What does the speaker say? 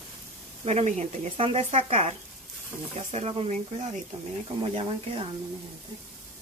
Bueno, mi gente, ya están de sacar. Tengo que hacerlo con bien cuidadito. Miren cómo ya van quedando, mi gente.